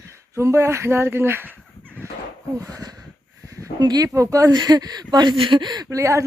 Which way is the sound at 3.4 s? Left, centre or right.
Right.